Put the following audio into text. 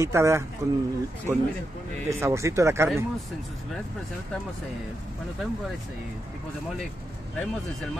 ¿Verdad? Con el saborcito de la carne. Traemos en sus diferentes presentaciones, traemos, bueno, traemos varios tipos de mole. Traemos desde el